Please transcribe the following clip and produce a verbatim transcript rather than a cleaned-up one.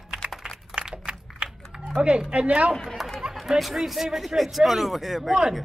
Okay, and now my three favorite tricks. Ready? Turn over here, back One,